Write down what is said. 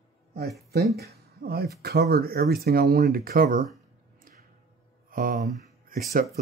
I think I've covered everything I wanted to cover, except for